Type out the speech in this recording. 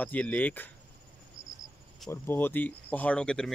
ये लेक और बहुत ही पहाड़ों के दरमियान।